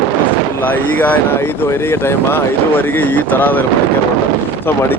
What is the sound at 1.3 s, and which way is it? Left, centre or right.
Speech, left.